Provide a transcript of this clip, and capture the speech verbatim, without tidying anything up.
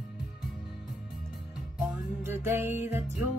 On the day that you're